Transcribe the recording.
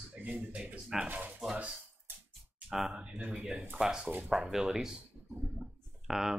Again, to take this map R plus, and then we get classical probabilities.